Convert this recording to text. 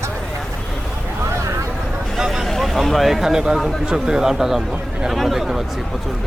আমরা এখানে কয়েকজন কৃষক থেকে দামটা জানবো। এখানে আমরা দেখতে পাচ্ছি প্রচুর।